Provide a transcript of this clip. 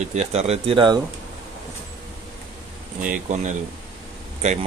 Ahorita ya está retirado. Con el Caimán.